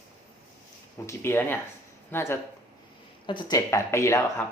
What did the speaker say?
กี่ปีแล้วเนี่ย น่าจะ 7-8 ปีแล้วครับ